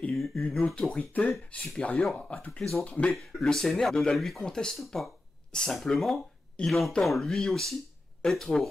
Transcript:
Et une autorité supérieure à toutes les autres. Mais le CNR ne la lui conteste pas. Simplement, il entend lui aussi être